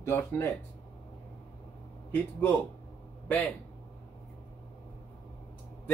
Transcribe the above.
.net. Hit go. Bang.